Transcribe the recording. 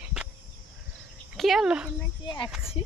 কি হলো?